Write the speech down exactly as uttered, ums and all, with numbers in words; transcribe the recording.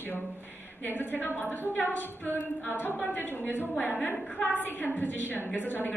네, 그래서 제가 먼저 소개하고 싶은 어, 첫 번째 종류의 손 모양은 classic hand position. 그래서 저는 이걸